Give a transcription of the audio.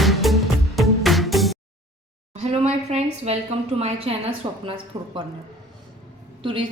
Hello my friends, welcome to my channel Swapna's food corner. तुरी.